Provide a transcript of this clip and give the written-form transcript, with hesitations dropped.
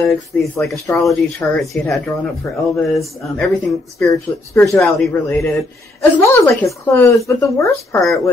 These like astrology charts he had had drawn up for Elvis, everything spirituality related, as well as like his clothes. But the worst part